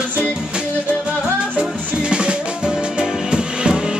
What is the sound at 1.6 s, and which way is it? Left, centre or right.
Music, centre.